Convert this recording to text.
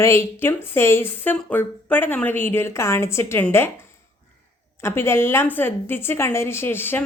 റേറ്റും സൈസും ഉൾപ്പെടെ നമ്മൾ വീഡിയോയിൽ കാണിച്ചിട്ടുണ്ട്. അപ്പോൾ ഇതെല്ലാം ശ്രദ്ധിച്ച് കണ്ടതിന് ശേഷം.